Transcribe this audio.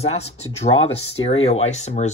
Asked to draw the stereoisomers